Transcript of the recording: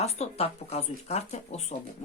Часто так показують карти особу.